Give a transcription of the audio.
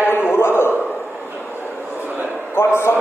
Huruf apa? Konsonan.